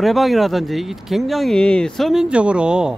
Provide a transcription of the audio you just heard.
노래방이라든지 굉장히 서민적으로.